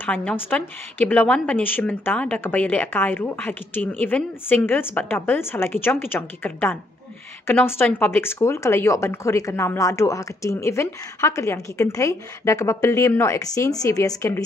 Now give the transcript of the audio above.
Than Nongstoiñ ki ba la wan ban ïashim bynta da kaba ïalehkai ruh ha ki team event, singles bad doubles ha la ki jong ki jong ki kyrdan. Ka Nongstoiñ Public School ka la ïoh ban khur ïa ka nam lahduh ha ka team event ha ka liang ki kynthei da kaba pynliem noh ïa ka Saint Xavier Secondary.